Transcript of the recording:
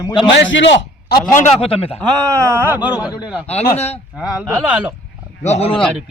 મહેશજી, લો આ ફોન રાખો તમે તાર. હા, બરોબર. હાલો ને. હા, હાલ દો. હાલો હાલો. લો, બોલો.